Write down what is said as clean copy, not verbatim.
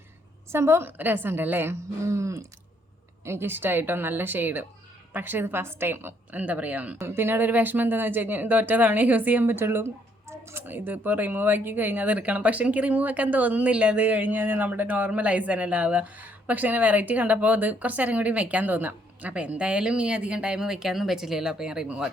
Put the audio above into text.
സംഭവം രസമുണ്ടല്ലേ? എനിക്കിഷ്ടമായിട്ടോ, നല്ല ഷെയ്ഡ്. പക്ഷേ ഇത് ഫസ്റ്റ് ടൈം, എന്താ പറയുക, പിന്നെ അവിടെ ഒരു വിഷമം എന്താണെന്ന് വെച്ച് കഴിഞ്ഞാൽ ഇത് ഒറ്റ തവണ യൂസ് ചെയ്യാൻ പറ്റുള്ളൂ. ഇതിപ്പോൾ റിമൂവ് ആക്കി കഴിഞ്ഞാൽ അത് എടുക്കണം. പക്ഷെ എനിക്ക് റിമൂവ് ആക്കാൻ തോന്നുന്നില്ല. അത് കഴിഞ്ഞാൽ നമ്മുടെ നോർമൽ ഐസ് തന്നെ ആവുക. പക്ഷേ ഇങ്ങനെ വെറൈറ്റി കണ്ടപ്പോൾ അത് കുറച്ച് നേരം കൂടി വെക്കാൻ തോന്നാം. അപ്പോൾ എന്തായാലും ഇനി അധികം ടൈം വെക്കാനൊന്നും പറ്റില്ലല്ലോ. അപ്പോൾ ഞാൻ റിമൂവ് ആക്കി.